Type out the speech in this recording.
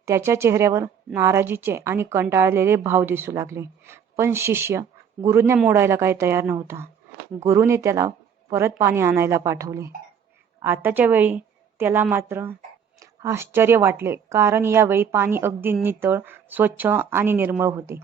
त्याच्या चेहऱ्यावर नाराजीचे आणि कंटाळलेले भाव दिसू लागले. पण शिष्य गुरुज्ञा मोडायला काही तयार नव्हता. गुरुने त्याला परत पाणी आणायला पाठवले. आताच्या वेळी त्याला मात्र आश्चर्य वाटले, कारण यावेळी पाणी अगदी नितळ, स्वच्छ आणि निर्मळ होते.